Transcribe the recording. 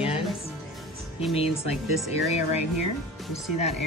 He means like this area right here. You see that area?